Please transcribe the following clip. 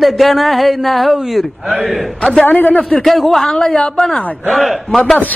Deganaahaynaahow yidhi. Hadda aniga naftirkaygu waxaan la yaabanahay ma dad.